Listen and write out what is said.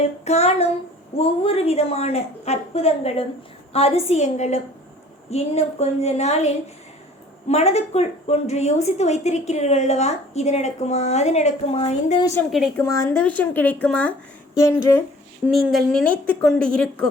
காணும் ஒவ்வொரு விதமான அற்புதங்களும் அதிசயங்களும் இன்னும் கொஞ்ச நாளில் மனதுக்குள் ஒன்று யோசித்து வைத்திருக்கிறீர்கள் அல்லவா? இது நடக்குமா, அது நடக்குமா, இந்த விஷயம் கிடைக்குமா, அந்த விஷயம் கிடைக்குமா என்று நீங்கள் நினைத்து கொண்டு இருக்கும்.